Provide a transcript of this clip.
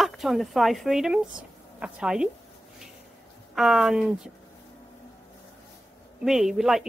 Act on the Five Freedoms. That's Heidi. And really, we'd like